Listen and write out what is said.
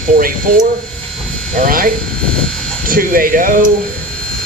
484, all right, 280.